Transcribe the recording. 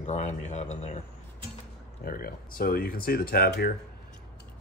Grime you have in there. There we go. So you can see the tab here.